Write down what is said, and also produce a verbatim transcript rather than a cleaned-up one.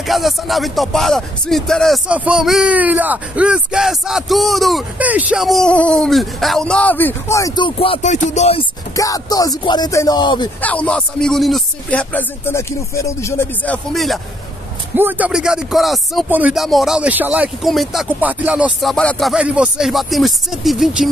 Casa essa nave topada, se interessou, família, esqueça tudo e chama o homem, é o nove oito quatro oito dois, um quatro quatro nove, é o nosso amigo Nino sempre representando aqui no Feirão de Jonet Bezerra, família. Muito obrigado de coração por nos dar moral, deixar like, comentar, compartilhar nosso trabalho. Através de vocês, batemos cento e vinte